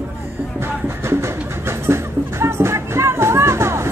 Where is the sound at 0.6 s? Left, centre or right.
Right.